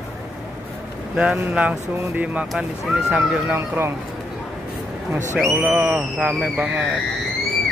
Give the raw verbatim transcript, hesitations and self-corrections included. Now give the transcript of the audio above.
Dan langsung dimakan di sini sambil nongkrong. Masya Allah, rame banget.